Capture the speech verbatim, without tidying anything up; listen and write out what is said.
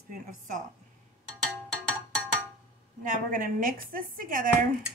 Teaspoon of salt. Now we're gonna mix this together.